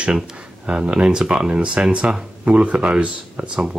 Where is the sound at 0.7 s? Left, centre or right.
Right.